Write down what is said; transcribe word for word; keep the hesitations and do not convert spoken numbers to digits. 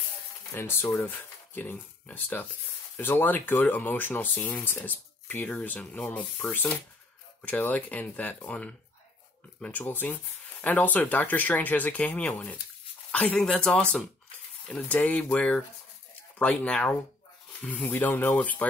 and sort of getting messed up. There's a lot of good emotional scenes as Peter is a normal person, which I like, and that unmentionable scene. And also, Doctor Strange has a cameo in it. I think that's awesome. In a day where, right now, we don't know if Spider